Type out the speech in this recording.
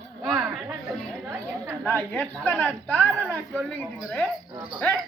நான் எத்தனை தார நான் சொல்லிக்கிட்டு இருக்கிறேன்.